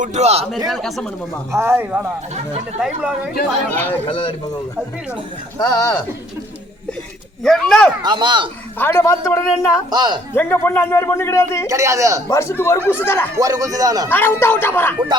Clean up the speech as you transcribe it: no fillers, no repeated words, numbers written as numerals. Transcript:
விட்டுருவா. கசம் பண்ணுமாமா. Hi வாடா. என்ன டைம்ல கல்ல அடிப்பாங்க அவங்க. ஆ, ஆ. என்ன? ஆமா. ஆட பார்த்த உடனே என்ன? ஆ. எங்க பொண்ணு அந்த மாதிரி பொண்ணு கிடையாது. கிடையாது. வருஷத்துக்கு ஒரு குசு தானே. ஒரு குசு தானே. ஆனா விட்டா விட்டா போறான். விட்டா.